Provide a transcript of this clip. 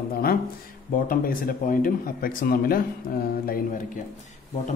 എന്താണ്? ബോട്ടം ബേസിലെ പോയിന്റും അപ്പെക്സും തമ്മിൽ ലൈൻ വരയ്ക്കുക. ബോട്ടം.